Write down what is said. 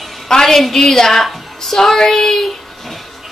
I didn't do that. Sorry.